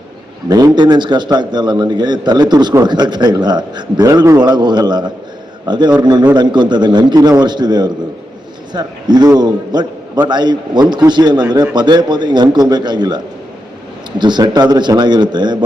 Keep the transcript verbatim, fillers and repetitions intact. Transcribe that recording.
Maintenance ಕಷ್ಟ ಆಗ್ತಾ ಇಲ್ಲ ನನಗೆ, ತಲೆ ತುರಿಸ್ಕೊಳಕ್ಕಾಗ್ತಾ ಇಲ್ಲ, ಬೆರಳುಗಳು ಒಳಗೆ ಹೋಗಲ್ಲ. ಅದೇ ಅವ್ರನ್ನ ನೋಡಿ ಅನ್ಕೊಂತದೆ, ನನ್ಕಿನ್ನ ವರ್ಸ್ಟ್ ಇದೆ ಅವ್ರದ್ದು. ಸರ್. ಇದು but but I ಒಂದು ಖುಷಿ ಏನಂದ್ರೆ, ಪದೇ ಪದೇ ಹಿಂಗೆ ಅನ್ಕೊಬೇಕಾಗಿಲ್ಲ. ಇದು ಸೆಟ್ ಆದ್ರೆ ಚೆನ್ನಾಗಿರುತ್ತೆ.